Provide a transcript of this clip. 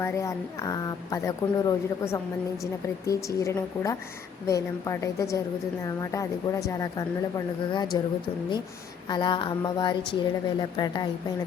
వారి 11 రోజులకు సంబంధించిన ప్రతి చీరను కూడా వేలంపాట అయితే జరుగుతుంది అనమాట. అది కూడా చాలా కన్నుల పండుగగా జరుగుతుంది. అలా అమ్మవారి చీరల వేలంపాట అయిపోయిన.